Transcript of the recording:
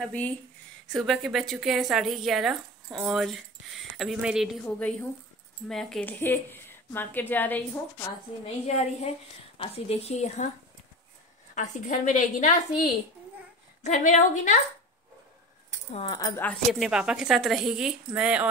अभी सुबह के बज चुके हैं 11:30 और अभी मैं रेडी हो गई हूँ। मैं अकेले मार्केट जा रही हूँ, आसी नहीं जा रही है। आसी देखिए यहाँ, आसी घर में रहेगी ना? आसी घर में रहोगी ना? हाँ, अब आसी अपने पापा के साथ रहेगी। मैं और।